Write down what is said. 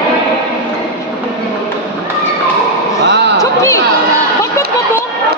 Chopi! Bakit ba?